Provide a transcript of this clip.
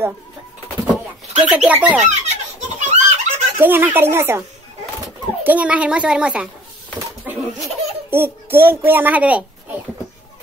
¿Quién se tira pedo? ¿Quién es más cariñoso? ¿Quién es más hermoso o hermosa? ¿Y quién cuida más al bebé?